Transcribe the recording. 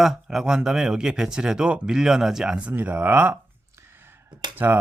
라고 한 다음에 여기에 배치를 해도 밀려나지 않습니다. 자,